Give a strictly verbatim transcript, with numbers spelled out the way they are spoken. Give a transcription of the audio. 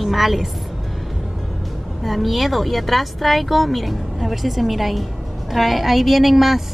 Animales. Me da miedo. Y atrás traigo, miren, a ver si se mira ahí. Trae, ahí vienen más.